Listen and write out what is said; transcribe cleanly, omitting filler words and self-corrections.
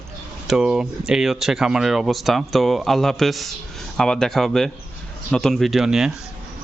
তো এই হচ্ছে খামারের অবস্থা। তো আল্লাহ হাফেজ, আবার দেখা হবে নতুন ভিডিও নিয়ে।